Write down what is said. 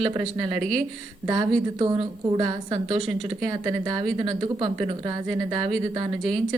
ప్రశ్నలు అడిగి దావీదుతో కూడా సంతోషించుటకై అతని దావీదు నొద్దకు పంపెను. రాజైన దావీదు తాను జయించిన.